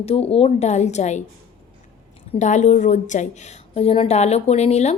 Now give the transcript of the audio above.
কিন্তু ওর ডাল চাই, ডাল ওর রোজ চাই, ওই জন্য ডালও করে নিলাম।